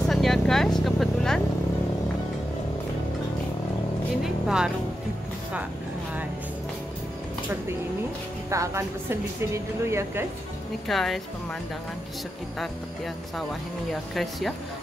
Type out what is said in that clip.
Ya guys, kebetulan ini baru dibuka guys. Seperti ini, kita akan pesen di sini dulu ya guys. Ini guys, pemandangan di sekitar tepian sawah ini ya guys ya.